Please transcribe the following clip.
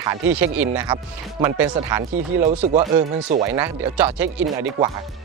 ถานที่เช็คอินนะครับ มันเป็นสถานที่ที่เรารู้สึกว่าเออมันสวยนะ เดี๋ยวจอดเช็คอินหน่อยดีกว่า